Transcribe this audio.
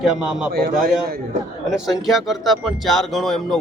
સંખ્યામાં આમાં પધાર્યા અને સંખ્યા કરતાં પણ 4 ગણો એમનો.